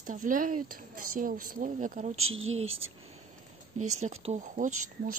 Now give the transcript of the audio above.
Вставляют все условия, короче, есть. Если кто хочет, может.